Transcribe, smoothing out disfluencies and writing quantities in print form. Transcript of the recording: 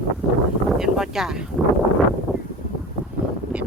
เห็นบ่จ้า เห็น